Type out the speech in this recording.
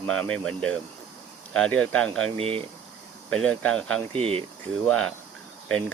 มาไม่เหมือนเดิม การเลือกตั้งครั้งนี้ เป็นเลือกตั้งครั้งที่ถือว่าเป็น